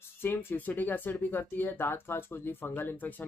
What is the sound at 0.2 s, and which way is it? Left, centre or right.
Speech, left.